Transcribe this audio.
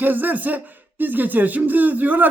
Çökezlerse biz geçeriz. Şimdi de diyorlar.